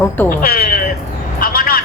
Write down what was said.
ตัว เออ เอามานอน